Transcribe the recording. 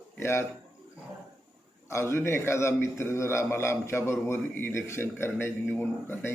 यात अजून एखादा मित्र जर आम्हाला आमच्याबरोबर इलेक्शन करण्याची, निवडणूक करण्याची.